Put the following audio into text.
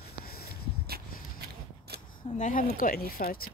And they haven't got any photographs.